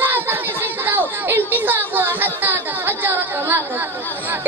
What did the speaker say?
ثلاثة شداء انتفاخها حتى تفجر كما۔